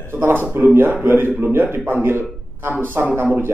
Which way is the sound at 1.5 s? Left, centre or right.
Right.